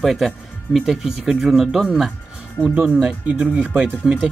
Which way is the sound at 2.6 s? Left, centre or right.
Right.